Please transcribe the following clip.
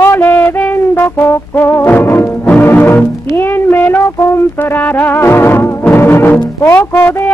Le vendo coco, ¿quién me lo comprará? Coco de